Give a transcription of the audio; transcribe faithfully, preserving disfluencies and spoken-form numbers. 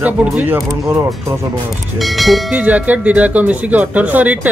ପଡୁଛି? ପଡୁଛି ଆପଣଙ୍କର ଅଠରଶହ ଟଙ୍କା ଆସୁଛି ଆଜ୍ଞା। କୁର୍ତ୍ତି, ଜ୍ୟାକେଟ ଦିଟା ଯାକ ମିଶିକି ଅଠରଶହ। ରିଟେଲ।